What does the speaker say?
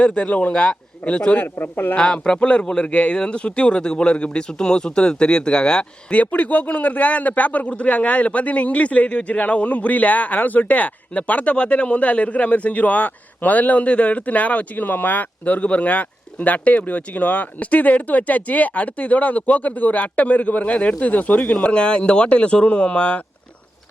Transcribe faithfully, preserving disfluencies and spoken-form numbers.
பேர் தெரியல ஒழுங்கா. இதுல சொறி ஆ ப்ரொப்பல்லர் போல இருக்கு. இது வந்து சுத்தி விடுறதுக்கு போல இருக்கு. இப்படி சுத்தும் போது சுத்துறது தெரியறதுக்காக. இது எப்படி கோக்கணுங்கிறதுக்காக அந்த பேப்பர் கொடுத்துருக்காங்க. இதுல பார்த்தீங்கன்னா இங்கிலீஷ்ல எழுதி வச்சிருக்காங்க, ஒன்றும் புரியல. அதனால சொல்லிட்டு இந்த படத்தை பார்த்து நம்ம வந்து அதில் இருக்கிற மாதிரி செஞ்சிருவோம். முதல்ல வந்து இதை எடுத்து நேராக வச்சுக்கணுமாமா. இந்த இருக்கு பாருங்க, இந்த அட்டையை இப்படி வச்சுக்கணும். நெக்ஸ்ட் இதை எடுத்து வச்சாச்சு. அடுத்து இதோட அந்த கோக்கிறதுக்கு ஒரு அட்டை மாதிரி இருக்கு பாருங்க. இதை எடுத்து இதை சொருவிக்கணும் பாருங்க. இந்த ஓட்டையில சொருகணுமாமா.